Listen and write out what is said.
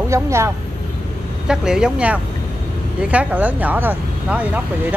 Giống nhau, chất liệu giống nhau, chỉ khác là lớn nhỏ thôi. Nó inox là vậy đó.